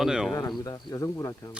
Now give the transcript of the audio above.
하네요. 대단합니다. 여성분한테.